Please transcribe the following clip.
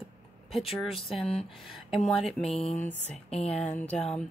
pictures and what it means. And